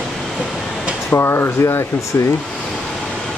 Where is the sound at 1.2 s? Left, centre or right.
Left.